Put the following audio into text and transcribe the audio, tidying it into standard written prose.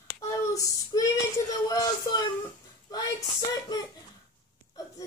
I will scream into the world for my excitement of the